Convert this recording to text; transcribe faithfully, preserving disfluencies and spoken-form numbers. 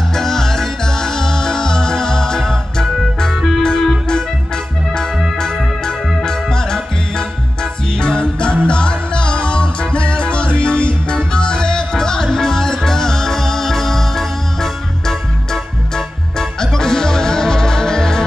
Carta para que sigan cantando el corrido de Juan Marta. Ahí para que siga bailando, compadre.